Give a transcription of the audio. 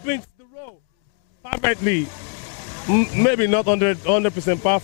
Paints the role perfectly. Maybe not 100% perfect.